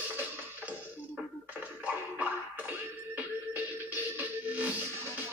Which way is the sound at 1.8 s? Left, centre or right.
Centre.